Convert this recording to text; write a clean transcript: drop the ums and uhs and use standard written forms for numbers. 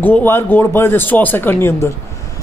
વાર ગોળ ફરે છે 100 સેકન્ડની અંદર.